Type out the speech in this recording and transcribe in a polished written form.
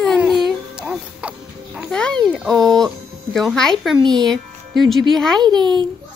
Honey. Hi. Oh, don't hide from me. Don't you be hiding.